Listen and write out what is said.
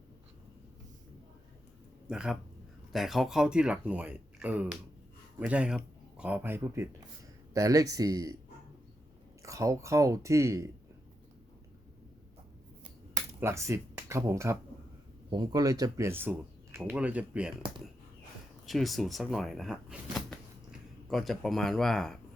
นะครับ แต่เขาเข้าที่หลักหน่วย ไม่ใช่ครับ ขออภัยผู้ผิด แต่เลข 4เขาเข้าที่ หลัก10ครับผมครับ ผมก็เลยจะเปลี่ยนสูตร ผมก็เลยจะเปลี่ยน ชื่อสูตรสักหน่อยนะฮะ ก็จะประมาณว่า